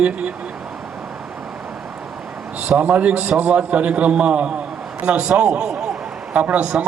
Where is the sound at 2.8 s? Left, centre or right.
Right.